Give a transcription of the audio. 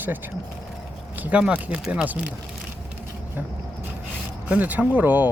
참 기가 막히게 빼놨습니다. 근데 참고로.